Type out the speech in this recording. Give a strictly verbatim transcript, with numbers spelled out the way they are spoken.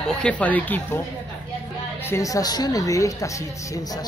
Como jefa de equipo, sensaciones de esta sensación.